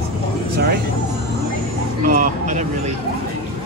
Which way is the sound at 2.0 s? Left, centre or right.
Right.